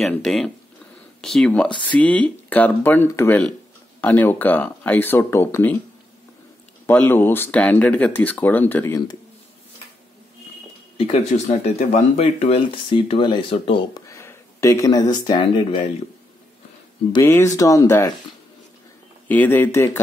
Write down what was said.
అంటే C carbon 12 అనే ఒక ఐసోటోప్ని వాళ్ళు స్టాండర్డ్గా తీసుకోవడం జరిగింది. ఇక్కడ చూసినట్టయితే 1/12 C12 isotope taken as a standard value. Based on that ఏదైతే